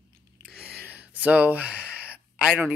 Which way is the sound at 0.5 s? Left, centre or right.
Right.